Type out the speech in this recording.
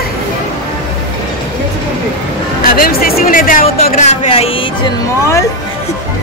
Avem sesiune de autografe aici, în mall.